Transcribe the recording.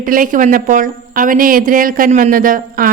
വീട്ടിലേക്ക് വന്നപ്പോൾ അവനെ എതിരേൽക്കാൻ വന്നത്.